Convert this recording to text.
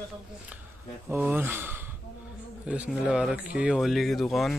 और इसने लगा रखी है होली की दुकान।